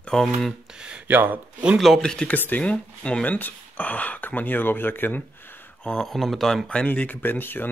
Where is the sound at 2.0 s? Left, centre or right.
Centre.